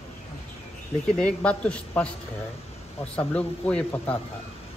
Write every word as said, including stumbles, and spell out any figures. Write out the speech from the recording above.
लेकिन एक बात तो स्पष्ट है और सब लोगों को ये पता था।